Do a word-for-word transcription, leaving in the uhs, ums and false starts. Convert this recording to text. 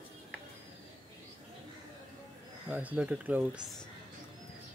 Isolated clouds.